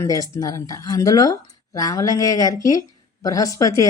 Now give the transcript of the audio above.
తీస్తున్నారంట. అందులో రామలింగయ్య గారికి బృహస్పతి.